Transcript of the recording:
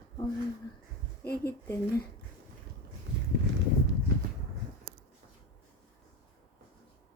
애기 때는.